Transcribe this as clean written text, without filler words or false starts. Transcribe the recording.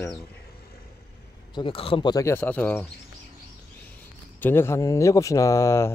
저게 큰 보자기에 싸서 저녁 한 7시나.